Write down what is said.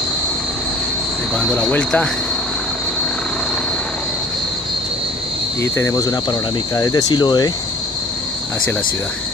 Dando la vuelta. Y tenemos una panorámica desde Siloé hacia la ciudad.